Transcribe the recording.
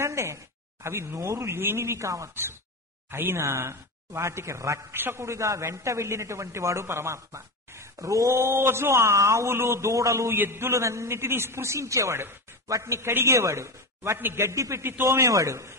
అండి, అవి నోరు లేనివి కావచ్చు, అయినా వాటికి రక్షకుడిగా వెంట వెళ్ళినటువంటి వాడు పరమాత్మ. రోజు ఆ ఆవులు దూడలు ఎద్దులనన్నిటినీ స్పృశించేవాడు, వాటిని కడిగేవాడు, వాటిని గడ్డి పెట్టి తోమేవాడు.